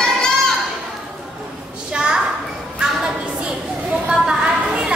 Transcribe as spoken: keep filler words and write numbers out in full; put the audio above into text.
Siya ang nag-isip kung papaano nila.